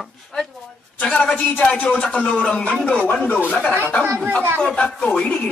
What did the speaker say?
Chakalaka chicha cho chakaloram gando vando lakarakatam akko takko.